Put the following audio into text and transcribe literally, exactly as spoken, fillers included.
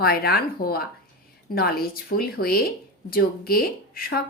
হয়রান হওয়া। নলেজফুল হয়ে যজ্ঞে।